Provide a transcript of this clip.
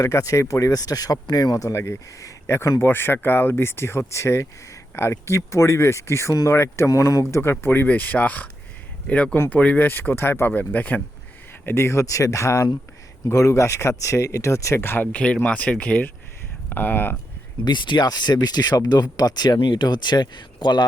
কাছে এই পরিবেশটা স্বপ্নের মতো লাগে। এখন বর্ষাকাল, বৃষ্টি হচ্ছে, আর কি পরিবেশ, কি সুন্দর একটা মনোমুগ্ধকর পরিবেশ। আহ, এরকম পরিবেশ কোথায় পাবেন? দেখেন এদিকে হচ্ছে ধান, গরু ঘাস খাচ্ছে, এটা হচ্ছে ঘের, মাছের ঘের। বৃষ্টি আসছে, বৃষ্টির শব্দ পাচ্ছি আমি। এটা হচ্ছে কলা।